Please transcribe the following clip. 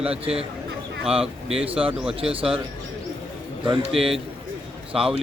છે. ડેસર, વછેસર, ધનતેજ, સાવલી.